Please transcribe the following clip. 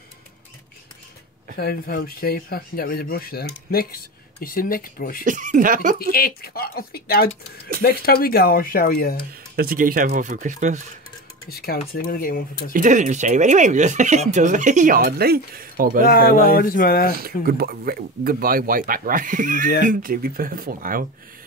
Shaving foam's cheaper. You don't need a brush then. Mix. You see Mick's brush? No. It's got now. Next time we go, I'll show you. Let's get yourself one for Christmas. It's counting. I'm gonna get you one for Christmas. He doesn't shave anyway, does he? Does he? Hardly. Oh god. Oh, well, it doesn't matter. Goodbye, goodbye, white background. Yeah. It'll be purple now.